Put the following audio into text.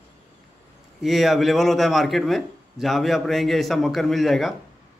ये अवेलेबल होता है मार्केट में, जहाँ भी आप रहेंगे ऐसा मक्खन मिल जाएगा।